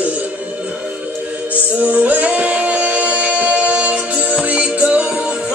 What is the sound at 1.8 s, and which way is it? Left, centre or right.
Music, right.